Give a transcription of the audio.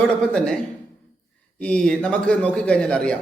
അതോടൊപ്പം തന്നെ ഈ നമുക്ക് നോക്കിക്കഴിഞ്ഞാൽ അറിയാം.